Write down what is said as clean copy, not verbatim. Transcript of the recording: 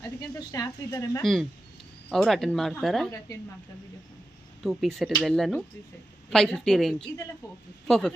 ಅದಕ್ಕಿಂತ ಸ್ಟಾಫ್ ಇದ್ದಾರೆ ಮ್ಯಾಮ್. ಅವರು ಅಟೆಂಡ್ ಮಾಡ್ತಾರೆ. ಅವ್ರು ಅಟೆಂಡ್ ಮಾಡ್ತಾರೆ video. Two piece set ಇದೆಲ್ಲನೂ 550 range. ಇದೆಲ್ಲ 450. 450.